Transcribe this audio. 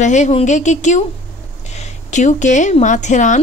रहे होंगे कि क्यों? क्योंकि माथेरान।